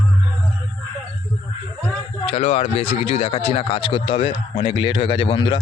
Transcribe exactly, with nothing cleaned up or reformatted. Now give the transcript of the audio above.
চলো আর বেশি কিছু দেখাচ্ছি না, কাজ করতে হবে, অনেক লেট হয়ে গেছে বন্ধুরা।